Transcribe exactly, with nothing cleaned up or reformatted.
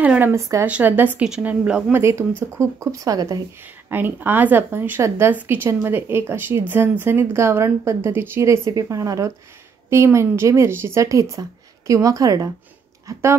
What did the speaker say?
Hello नमस्कार, श्रद्धा's kitchen and ब्लॉगमध्ये तुमचं खूप खूप स्वागत आहे. आणि आज आपण श्रद्धा's किचनमध्ये एक अशी झणझणीत गावरान पद्धतीची रेसिपी पाहणार आहोत, ती म्हणजे मिरचीचा ठेचा किंवा खरडा. आता.